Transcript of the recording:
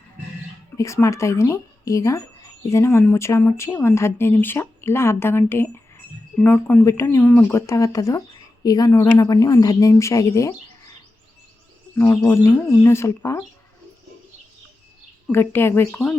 Mix ಮಾಡ್ತಾಯಿದ್ದೀನಿ. ಈಗ ಇದನ್ನು ಒಂದು ಮುಚ್ಚಳ ಮುಚ್ಚಿ ಒಂದು 15 ನಿಮಿಷ ಇಲ್ಲ ಅರ್ಧ ಗಂಟೆ ನೋಡ್ಕೊಂಡ್ಬಿಟ್ಟು ನಿಮಗೆ ಗೊತ್ತಾಗತ್ತದು. ಈಗ ನೋಡೋಣ ಬನ್ನಿ, ಒಂದು 15 ನಿಮಿಷ ಆಗಿದೆ. ನೋಡ್ಬೋದು ನೀವು, ಇನ್ನೂ ಸ್ವಲ್ಪ ಗಟ್ಟಿ ಆಗಬೇಕು.